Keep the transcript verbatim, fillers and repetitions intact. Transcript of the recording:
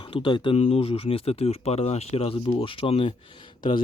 Tutaj ten nóż już niestety już paręnaście razy był ostrzony. Teraz